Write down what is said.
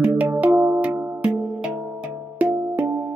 (no speech)